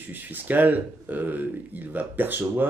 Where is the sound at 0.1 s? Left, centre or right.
Right.